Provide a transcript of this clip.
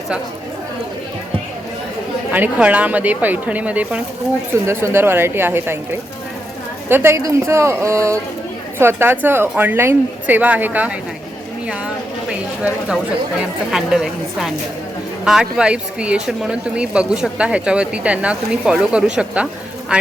आणि खणामध्ये, पैठणीमध्ये पण खूप सुंदर सुंदर व्हरायटी आहे ताईंकडे. तर ताई, तुमचं स्वतःचं ऑनलाईन सेवा आहे का? नाही, तुम्ही या पेजवर जाऊ शकता. हे आमचं हँडल आहे, Insta handle. Art vibes creation म्हणून तुम्ही बघू शकता. ह्याच्यावरती त्यांना तुम्ही फॉलो करू शकता. आणि